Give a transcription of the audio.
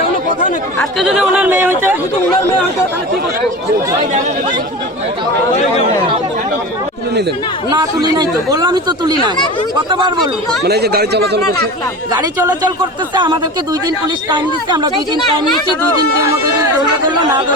আজকে যদি ওনার মেয়ে হইতো, যদি ওনার মেয়ে হইতো তাহলে কি করতো? তুলে নিলেন? না, তুলি নাই তো, বললামই তো তুলি না, কতবার বলবো? মানে এই যে গাড়ি চলাচল করছে, গাড়ি চলাচল করতেছে। আমাদেরকে 2 দিন পুলিশ টাইম দিচ্ছে, আমরা 2 দিন টাইম নিচ্ছি। 2 দিনের মধ্যে যদি ধরলে ধরলো, না।